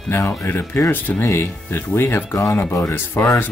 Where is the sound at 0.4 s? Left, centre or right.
Left.